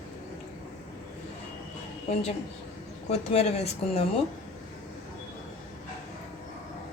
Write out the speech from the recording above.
కొంచెం కొత్తిమీర వేసుకుందాము.